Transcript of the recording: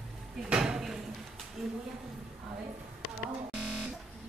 Que creo que... A ver.